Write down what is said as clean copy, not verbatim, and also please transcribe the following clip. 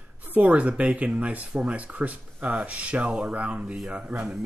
Four is the bacon, form a nice crisp shell around the meat.